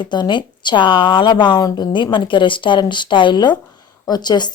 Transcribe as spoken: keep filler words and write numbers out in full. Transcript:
తోనే చాలా బాగుంటుంది. మనకి రెస్టారెంట్ స్టైల్లో వచ్చేస్తుంది.